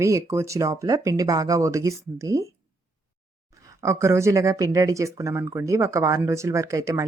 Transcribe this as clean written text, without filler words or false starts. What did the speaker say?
ఎక్కువ వచ్చి లోపల పిండి బాగా ఒదిగిస్తుంది. ఒక్కరోజు ఇలాగా పిండి రెడీ చేసుకున్నాం అనుకోండి, ఒక వారం రోజుల వరకు అయితే మళ్ళీ.